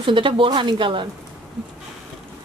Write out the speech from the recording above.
সুন্দর, এটা বোরহানি কালার।